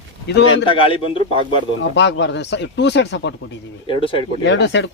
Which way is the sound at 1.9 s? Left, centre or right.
Left.